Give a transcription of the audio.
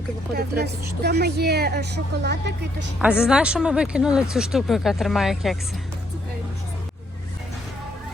Виходить 30 штук. Вдома є шоколад такий, то що А ти знаєш, що ми викинули цю штуку, яка тримає кекси?